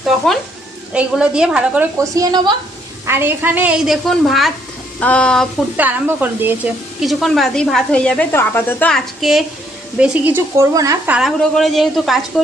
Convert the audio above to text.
তখন এইগুলো দিয়ে ভালো করে কষিয়ে নেবো। আর এখানে এই দেখুন ভাত ফুটতে আরম্ভ করে দিয়েছে, কিছুক্ষণ বাদেই ভাত হয়ে যাবে। তো আপাতত আজকে বেশি কিছু করব না, তাড়াহুড়ো করে যেহেতু কাজ।